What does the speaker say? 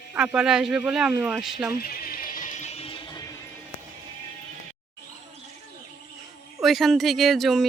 আপারা আসবে বলে আমিও আসলাম। ওইখান থেকে জমি।